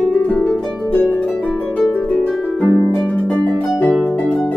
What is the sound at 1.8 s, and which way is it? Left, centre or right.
Harp, centre.